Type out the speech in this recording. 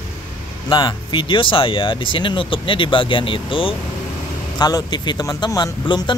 Nah, video saya di sini nutupnya di bagian itu. Kalau TV teman-teman belum tentu.